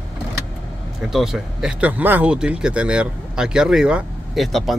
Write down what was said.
Entonces, esto es más útil que tener aquí arriba esta pantalla.